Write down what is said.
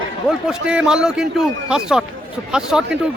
গোল পোস্টে মারলো কিন্তু ফার্স্ট শট কিন্তু।